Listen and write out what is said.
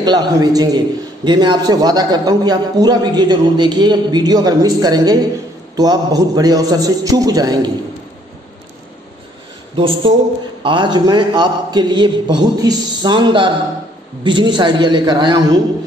1 लाख में बेचेंगे। ये मैं आपसे वादा करता हूं कि आप पूरा वीडियो जरूर देखिए। वीडियो अगर मिस करेंगे तो आप बहुत बड़े अवसर से चूक जाएंगे। दोस्तों, आज मैं आपके लिए बहुत ही शानदार बिजनेस आइडिया लेकर आया हूं।